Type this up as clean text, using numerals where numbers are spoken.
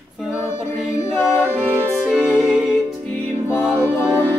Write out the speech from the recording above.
Verbringe die Zeit im Wald.